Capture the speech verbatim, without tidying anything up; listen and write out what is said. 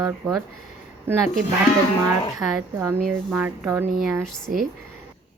পর নাকি ভাতের মার খায়, তো আমি ওই মারটাও নিয়ে আসছি।